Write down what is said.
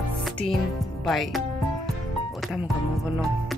Steam bai o tamo kamo bono.